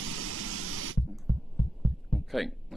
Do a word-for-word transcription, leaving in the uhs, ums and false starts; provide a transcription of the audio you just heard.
Okay.